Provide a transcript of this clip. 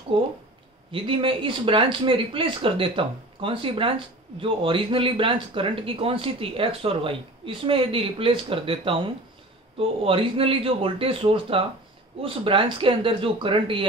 को यदि मैं इस ब्रांच में रिप्लेस कर देता हूँ, कौन सी ब्रांच, जो originally branch current की कौन सी थी, एक्स और वाई, इसमें यदि रिप्लेस कर देता हूँ तो ओरिजिनली जो वोल्टेज सोर्स था उस ब्रांच के अंदर जो करंट ये।